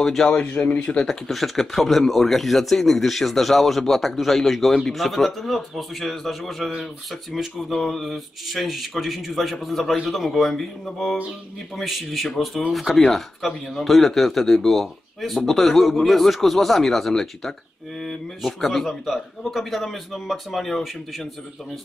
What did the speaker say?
Powiedziałeś, że mieliście tutaj taki troszeczkę problem organizacyjny, gdyż się zdarzało, że była tak duża ilość gołębi przy Nawet na ten lot po prostu się zdarzyło, że w sekcji myszków no, część około 10-20% zabrali do domu gołębi, no bo nie pomieścili się po prostu w kabinach. W kabinie. No. To ile to wtedy było? No jest, Bo to jest tak ogólnie myszko z łazami razem leci, tak? Myszków z łazami, tak. No bo kabina tam jest no, maksymalnie 8 tysięcy, tam jest.